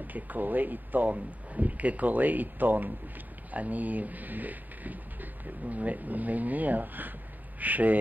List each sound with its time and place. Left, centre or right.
0.0 s speech: right